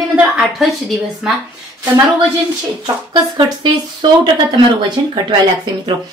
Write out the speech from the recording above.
માત્ર 8 જ દિવસમાં તમારું વજન છે ચોક્કસ ઘટશે, 100% તમારું વજન ઘટવા લાગશે મિત્રો.